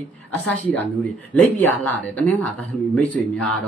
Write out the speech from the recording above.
အစရှိတာမျိုးတွေလိပ်ပြလှတယ်တနင်္လာသားသမီးမိတ်ဆွေများ။